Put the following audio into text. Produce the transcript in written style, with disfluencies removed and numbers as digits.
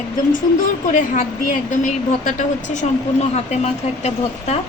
একদম সুন্দর করে হাত দিয়ে একদম এই ভর্তাটা হচ্ছে সম্পূর্ণ হাতে মাখা একটা ভর্তা।